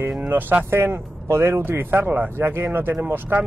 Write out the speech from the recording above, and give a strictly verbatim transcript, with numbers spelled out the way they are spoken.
nos hacen poder utilizarlas, ya que no tenemos cambio.